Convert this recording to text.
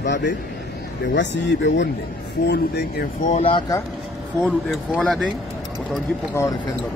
Ɓe wasiyii ɓe wonde fooluɗen en foolaaka, fooluɗen foolaɗen, ko ton jippo ka hoore fello ɗo.